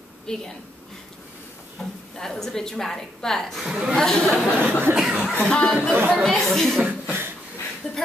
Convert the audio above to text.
Vegan. That was a bit dramatic, but the purpose.